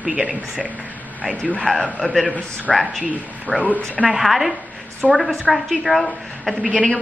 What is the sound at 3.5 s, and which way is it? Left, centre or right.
Speech, left.